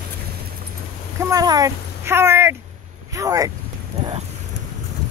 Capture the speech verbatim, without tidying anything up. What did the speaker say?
Come on, Howard. Howard! Howard! Ugh.